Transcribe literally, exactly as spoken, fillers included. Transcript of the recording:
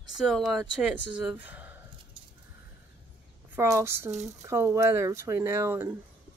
Still a lot of chances of frost and cold weather between now and